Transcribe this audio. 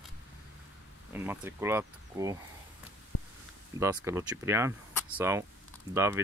Înmatriculat cu Dascălu Ciprian sau David.